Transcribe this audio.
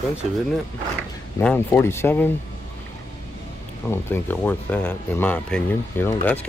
Expensive, isn't it? $9.47. I don't think they're worth that, in my opinion. You know, that's